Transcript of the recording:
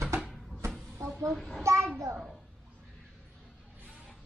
Avocado.